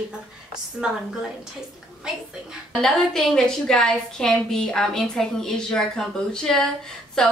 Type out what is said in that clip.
Of smelling good and tasting amazing. Another thing that you guys can be intaking is your kombucha. So